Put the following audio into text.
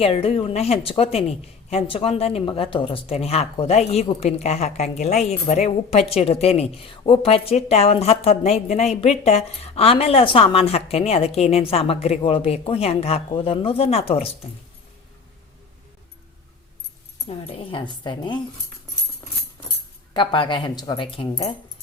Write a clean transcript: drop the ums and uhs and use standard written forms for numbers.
ಎರಡು ಇವನ್ನ ಹೆಂಚ್ಕೋತೀನಿ. ಹೆಂಚ್ಕೊಂಡ ನಿಮಗೆ ತೋರಿಸ್ತೇನೆ ಹಾಕೋದ. ಈಗ ಉಪ್ಪಿನಕಾಯಿ ಹಾಕಂಗಿಲ್ಲ, ಈಗ ಬರೀ ಉಪ್ಪು ಹಚ್ಚಿಡ್ತೇನೆ. ಉಪ್ಪು ಹಚ್ಚಿಟ್ಟು ಒಂದು 10-15 ದಿನ ಬಿಟ್ಟು ಆಮೇಲೆ ಸಾಮಾನು ಹಾಕ್ತೇನೆ. ಅದಕ್ಕೆ ಏನೇನು ಸಾಮಗ್ರಿಗಳು ಬೇಕು, ಹೆಂಗೆ ಹಾಕೋದು ಅನ್ನೋದು ನಾ ತೋರಿಸ್ತೇನೆ. ನೋಡಿ, ಹೆಂಚ್ತೇನೆ. ಕಪಾಳ್ಗ ಹೆಂಚ್ಕೋಬೇಕು ಹಿಂಗೆ.